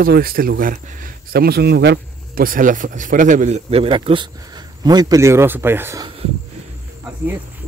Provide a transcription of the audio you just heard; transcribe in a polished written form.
Todo este lugar. Estamos en un lugar, pues, a las afueras de Veracruz, muy peligroso, payaso. Así es.